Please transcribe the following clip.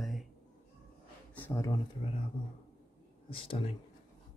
Side one of the red album. That's stunning.